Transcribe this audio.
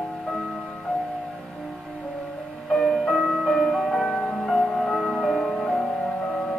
(no speech)